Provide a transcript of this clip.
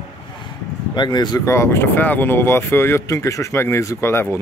Megnézzük, most a felvonóval följöttünk, és most megnézzük a levonót.